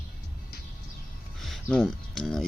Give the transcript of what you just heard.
Ну,